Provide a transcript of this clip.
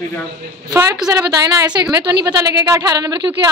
फ़र्क ज़रा बताएं ना, ऐसे हमें तो नहीं पता लगेगा 18 नंबर, क्योंकि।